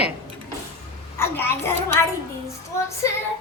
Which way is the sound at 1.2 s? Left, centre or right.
Centre.